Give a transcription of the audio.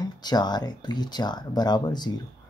4 है, तो ये 4 बराबर 0।